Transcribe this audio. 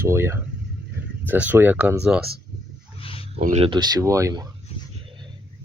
Соя. Це соя Канзас. Вон вже досіваємо.